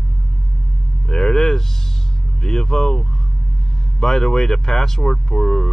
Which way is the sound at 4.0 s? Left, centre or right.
Centre.